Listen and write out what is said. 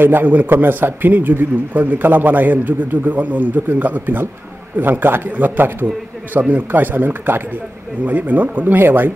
Aynaaɓe ngoni commerçant pini jogii ɗum, kono kala mo wonaa heen jogii on ɗon jogii ngal ɗo pinal tan kaake yottaaki toon, sabu minen kaalis amen ko kaake ɗe. Ɗum waɗi ɓe noon ko ɗum heewaani.